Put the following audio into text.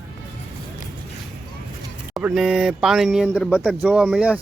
આપણને પાણીની અંદર બતક જોવા મળ્યા.